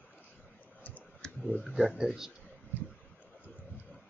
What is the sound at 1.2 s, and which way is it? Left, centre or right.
Clicking, centre.